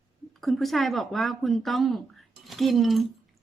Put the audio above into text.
คุณผู้ชายบอกว่าคุณต้องกิน